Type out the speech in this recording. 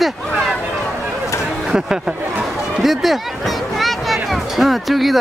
དེ། དེ། ཅུ་གི་ད།